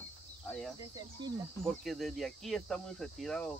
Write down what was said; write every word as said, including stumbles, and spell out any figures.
Allá. De cerquita. Porque desde aquí está muy retirado.